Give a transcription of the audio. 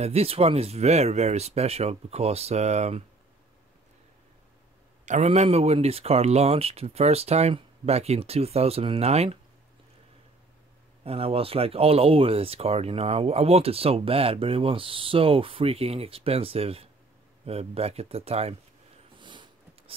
This one is very, very special because I remember when this card launched the first time back in 2009, and I was like all over this card, you know. I wanted so bad, but it was so freaking expensive back at the time.